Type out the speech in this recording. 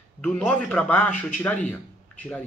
Do 9 para baixo eu tiraria.